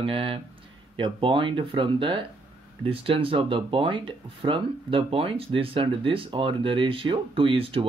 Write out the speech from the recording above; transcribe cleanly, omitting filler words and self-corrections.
A point from the distance of the point from the points this and this are in the ratio 2:1.